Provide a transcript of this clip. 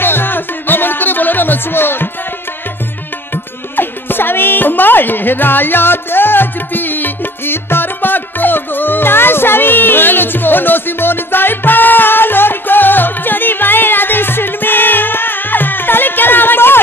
অমন করে বলো না নসিমন। স্বামী। মায়ের আদেশ পিতার বাক্য গো। না স্বামী। ও নসিমন যাই পালন কর। যদি মায়ের আদেশ শুনবে তাহলে কেন আমাকে?